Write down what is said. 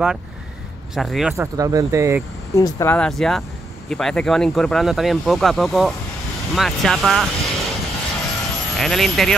Esas riostras totalmente instaladas ya, y parece que van incorporando también poco a poco más chapa en el interior.